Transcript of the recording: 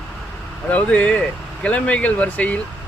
அதாவது கிழமைகள் வரிசையில்.